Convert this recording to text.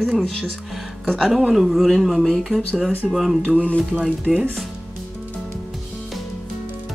Everything is just because I don't want to ruin my makeup, so that's why I'm doing it like this.